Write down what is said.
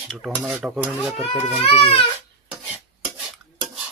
तो हमारा टोको भिंडी का तरकारी बन चुकी है।